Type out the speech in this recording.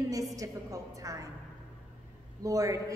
In this difficult time. Lord,